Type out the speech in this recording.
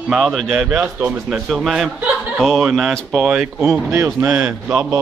Meldra ģērbjās, to mēs nefilmējam. Oi, nē, spaiku. O, Dievs, nē,